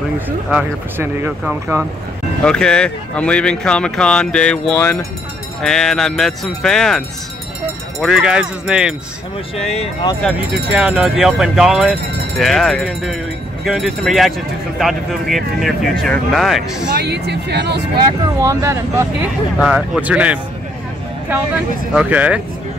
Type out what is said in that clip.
Out here for San Diego Comic-Con. Okay, I'm leaving Comic-Con day one, and I met some fans. What are your guys' names? I'm O'Shea. I also have a YouTube channel known as the Elflame Gauntlet. Yeah. I'm going to do some reactions to some Dodger Film games in the near future. Nice. My YouTube channel is Whacker, Wombat, and Bucky. All right, what's your name? Calvin. Okay.